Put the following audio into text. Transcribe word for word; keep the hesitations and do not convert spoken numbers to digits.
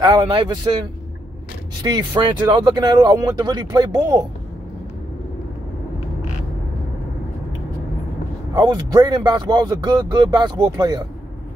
Allen Iverson, Steve Francis. I was looking at it. I wanted to really play ball. I was great in basketball. I was a good, good basketball player.